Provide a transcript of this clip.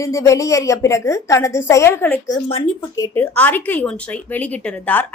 இருந்து வெளியேறிய பிறகு தனது செயல்களுக்கு மன்னிப்பு கேட்டு அறிக்கை ஒன்றை வெளியிட்டிருந்தார்.